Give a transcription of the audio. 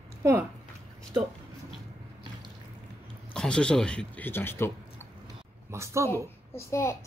はい。人。完成したらひーちゃん人。マスタード。そして。